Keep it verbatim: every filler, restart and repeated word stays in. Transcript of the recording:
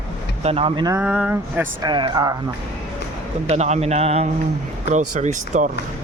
Punta na kami ng S eh, ah, ano. Punta na kami ng grocery store.